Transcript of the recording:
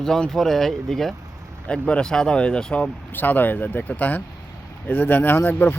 যখন পরে এদিকে একবারে সাদা হয়ে যায়, সব সাদা হয়ে যায়, দেখতে থাকেন। এই যে দেন এখন একবার।